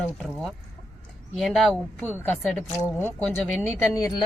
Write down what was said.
விட்டுருவோம். ஏண்டா உப்பு கசடு போகும். கொஞ்சம் வெந்நீர் தண்ணீரில்.